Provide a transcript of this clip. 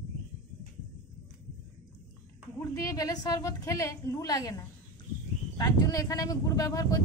গুড় দিয়ে বেলের শরবত খেলে লু লাগে না, তার জন্য এখানে আমি গুড় ব্যবহার করছি।